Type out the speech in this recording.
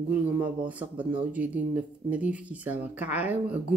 Guriga maba wasaq badnaa, ujeedin nadiifkiisaaba kacaya waa.